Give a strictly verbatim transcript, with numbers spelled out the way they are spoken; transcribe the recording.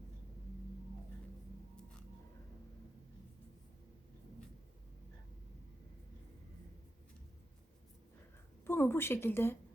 Bunu bu şekilde.